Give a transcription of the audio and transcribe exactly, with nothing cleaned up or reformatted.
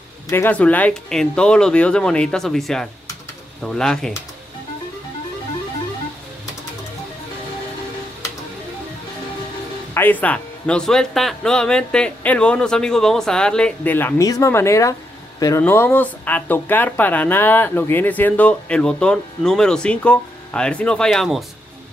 Deja su like en todos los videos de Moneditas Oficial. Doblaje. Ahí está. Nos suelta nuevamente el bonus, amigos. Vamos a darle de la misma manera, pero no vamos a tocar para nada lo que viene siendo el botón número cinco. A ver si no fallamos.